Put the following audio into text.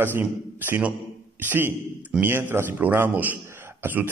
Mientras imploramos a su